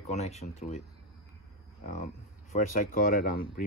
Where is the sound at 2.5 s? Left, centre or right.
Left.